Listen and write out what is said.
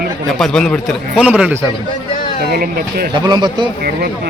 70 ಬಂದು ಬಿಡ್ತೀರಿ. Phone number ಹೇಳ್ರಿ ಸಾಹೇಬ್ರು. 99. 99. 64.